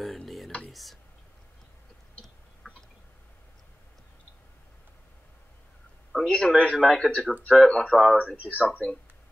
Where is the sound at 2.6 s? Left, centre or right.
Left.